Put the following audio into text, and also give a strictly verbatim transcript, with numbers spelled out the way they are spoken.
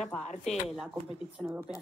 Parte la competizione europea.